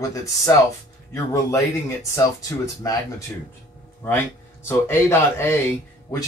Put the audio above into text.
With itself, you're relating itself to its magnitude, right? So A dot A, which